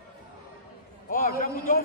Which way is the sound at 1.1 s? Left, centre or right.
Left.